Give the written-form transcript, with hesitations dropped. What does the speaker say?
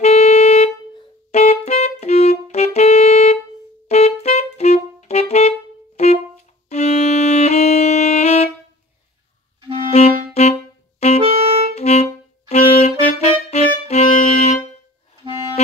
(no speech)